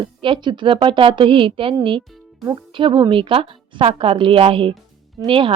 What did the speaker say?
या चित्रपटातही त्यांनी मुख्य भूमिका साकारली आहे. नेहा.